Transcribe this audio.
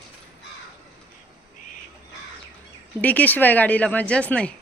डिकीशिवाय गाडीला मजाच नाही.